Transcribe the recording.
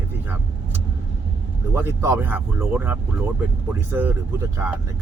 FC ครับ หรือว่าติดต่อไปหาคุณโรสนะครับ คุณโรสเป็นโปรดิวเซอร์หรือผู้จัดการใน